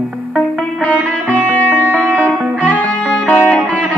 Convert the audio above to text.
(no speech)